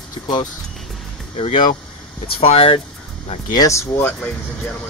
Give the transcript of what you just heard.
Too close. There we go. It's fired. Now guess what, ladies and gentlemen?